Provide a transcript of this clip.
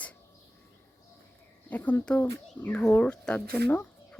এখন তো ভোর, তার জন্য।